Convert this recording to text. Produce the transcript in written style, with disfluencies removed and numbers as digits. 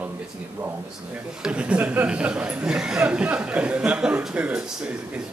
Rather than getting it wrong, isn't it? Yeah. That's right. And the number of pivots is